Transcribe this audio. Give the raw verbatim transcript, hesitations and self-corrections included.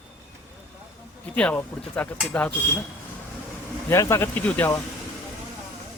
किती हवा पुढच्या चाकात? ते दहाच होती ना? ह्या चाकात किती होती हवा?